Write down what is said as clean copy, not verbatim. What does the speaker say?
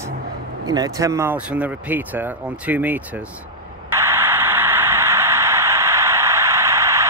You know, 10 miles from the repeater on 2 meters.